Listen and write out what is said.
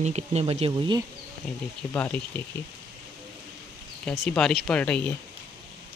नहीं कितने बजे हुई है। ये देखिए बारिश, देखिए कैसी बारिश पड़ रही है।